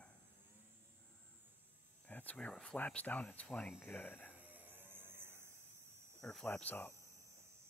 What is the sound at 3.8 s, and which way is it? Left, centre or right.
Speech, left.